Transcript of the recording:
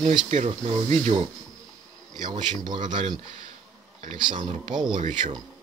Одно из первых моего видео. Я очень благодарен Александру Павловичу.